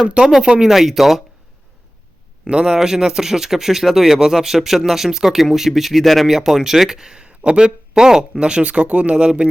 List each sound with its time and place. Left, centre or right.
0.4 s speech: centre
0.7 s speech: centre
2.4 s a man's voice: right
2.7 s speech: centre